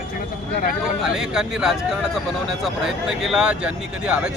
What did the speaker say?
तो अनेकांनी राजकारणाचा बनवण्याचा प्रयत्न केला, ज्यांनी कधी आरक्षण.